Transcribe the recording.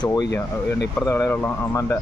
ചോദിക്കാം. ഇപ്പുറത്തെ കടയിലുള്ള അണ്ണന്റെ.